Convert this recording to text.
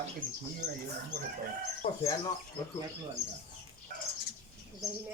ก็สิคุยอะไรอยู่นะบ่ได้ไปก็แสนเนาะ บ่ชุด